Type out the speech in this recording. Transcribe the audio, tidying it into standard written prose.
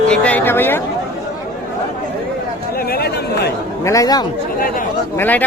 এটা ভাইয়া মেলাই দাম, মেলাইটা।